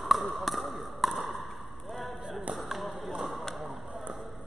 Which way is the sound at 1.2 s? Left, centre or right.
Centre.